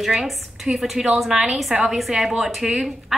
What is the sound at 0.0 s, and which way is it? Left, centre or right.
A woman's voice, centre.